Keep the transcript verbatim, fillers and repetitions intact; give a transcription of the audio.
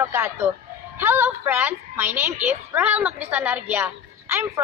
Wabarakatuh. Hello friends, my name is Rahel Magdisa Nargia. I'm from